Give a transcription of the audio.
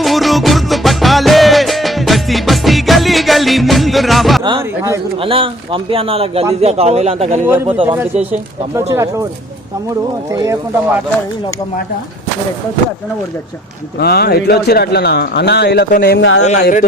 ఊరు గుర్తు పట్టాలే, బస్తీ బస్తీ గలీ గలీ ముందు రావా. అన్న పంపి అన్న, అలా గలీజ్గా కాలనీలో అంతా గలీజ్ అయిపోతా, పంపించేసి. ఎట్లా వచ్చారు అట్లా ఊరు. తమ్ముడు చేయకుండా మాట్లాడు. నేను ఒక మాట, మీరు ఎట్లా వచ్చారు అట్లనే ఊరు తెచ్చా. ఎట్లా వచ్చిర్రు అట్లనా అన్న? వీళ్ళతో ఏం కాదన్న.